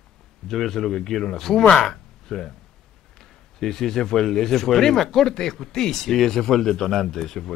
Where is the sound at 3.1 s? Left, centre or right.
Centre.